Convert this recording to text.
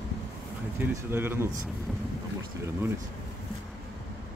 Хотели сюда вернуться, а может, вернулись.